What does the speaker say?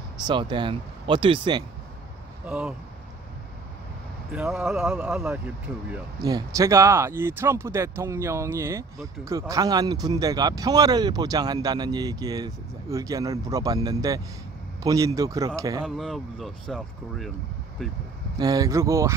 So then, what do you think? Yeah, I like him too. Yeah. 예, 제가 이 트럼프 대통령이 But 그 강한 군대가 평화를 보장한다는 얘기에 의견을 물어봤는데 본인도 그렇게 I love the South Korean people. 예, 그리고.